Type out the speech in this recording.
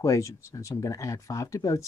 Equations. And so I'm going to add 5 to both